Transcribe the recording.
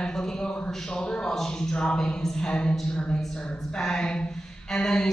Looking over her shoulder while she's dropping his head into her maidservant's bag. And then you